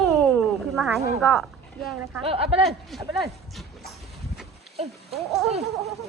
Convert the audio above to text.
พี่มหาเฮงก็แย่งนะคะ เออเอาไปเลยเอาไปเลย โอ้โห